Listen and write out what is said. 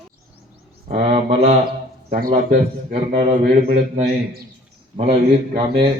मला चांगला अभ्यास करण्याला वेळ मिळत नाही, मला विविध कामे.